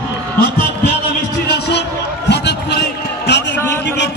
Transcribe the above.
অর্থাৎ বেলা বৃষ্টির আসর হঠাৎ করে তাদের গোলকিপার।